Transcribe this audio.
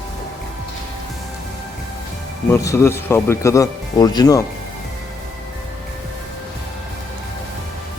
Mercedes fabrikada orijinal.